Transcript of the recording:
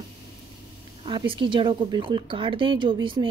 आप इसकी जड़ों को बिल्कुल काट दें, जो भी इसमें।